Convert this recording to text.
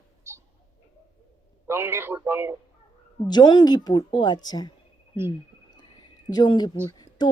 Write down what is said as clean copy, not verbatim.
জঙ্গিপুর, জঙ্গিপুর। জঙ্গিপুর, ও আচ্ছা, হুম, জঙ্গিপুর। তো।